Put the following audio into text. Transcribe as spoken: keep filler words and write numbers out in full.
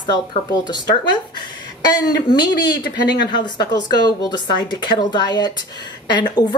Purple to start with. And maybe, depending on how the speckles go, we'll decide to kettle dye it and over.